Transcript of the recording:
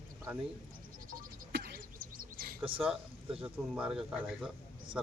आणि कसा त्याच्यातून मार्ग काढायचा.